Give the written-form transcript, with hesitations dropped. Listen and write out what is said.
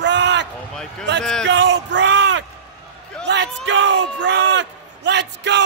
Brock! Oh my goodness. Let's go, Brock! Let's go, Brock! Let's go!